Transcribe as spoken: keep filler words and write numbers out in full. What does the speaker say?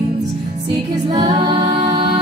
Seek his love.